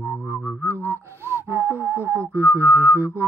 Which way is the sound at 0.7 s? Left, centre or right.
Right.